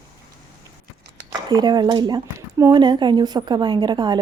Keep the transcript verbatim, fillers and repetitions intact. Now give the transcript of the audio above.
തീരെ വെള്ളമില്ല. മോന് കഴിഞ്ഞ ദിവസമൊക്കെ ഭയങ്കര കാല്.